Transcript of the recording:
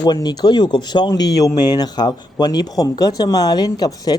วันนี้ก็อยู่กับช่องดีโยเมนะครับ วันนี้ผมก็จะมาเล่นกับเซต